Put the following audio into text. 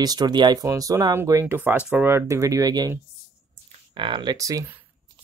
Restore the iPhone. So now I'm going to fast forward the video again and let's see.